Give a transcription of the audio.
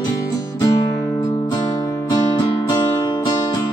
(no speech)